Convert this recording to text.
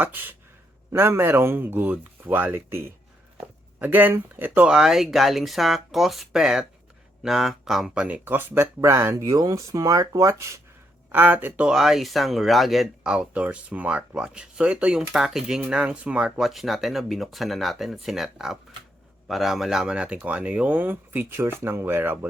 Watch na merong good quality. Again, ito ay galing sa Kospet na company. Kospet brand yung smartwatch at ito ay isang rugged outdoor smartwatch. So ito yung packaging ng smartwatch natin na binuksan na natin at sinet up para malaman natin kung ano yung features ng wearable.